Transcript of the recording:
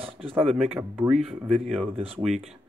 Just thought I'd make a brief video this week.